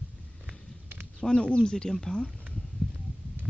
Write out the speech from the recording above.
Vorne oben seht ihr ein paar.